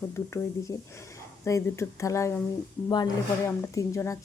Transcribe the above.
দুটো এদিকে। তো এই দুটো থালায় আমি বাড়লে পরে আমরা তিনজনা।